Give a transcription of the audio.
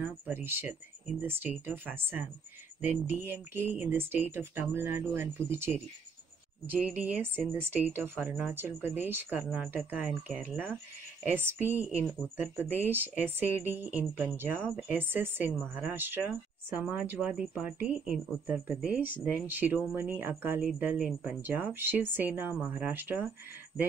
Parishad in the state of Assam, then DMK in the state of Tamil Nadu and Puducherry, JDS in the state of Arunachal Pradesh, Karnataka and Kerala, SP in Uttar Pradesh, SAD in Punjab, SS in Maharashtra, Samajwadi Party in Uttar Pradesh, then Shiromani Akali Dal in Punjab, Shiv Sena Maharashtra, then